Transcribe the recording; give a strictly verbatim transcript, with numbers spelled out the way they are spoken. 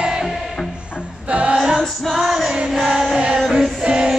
But I'm smiling at everything.